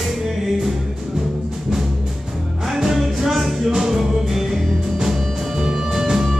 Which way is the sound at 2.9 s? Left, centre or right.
Centre.